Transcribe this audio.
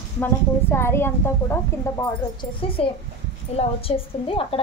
మనకు శారీ అంతా కూడా కింద బార్డర్ వచ్చేసి సేమ్ ఇలా వచ్చేస్తుంది. అక్కడ.